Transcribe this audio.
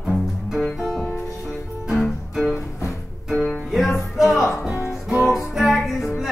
Yes, the smokestack is black.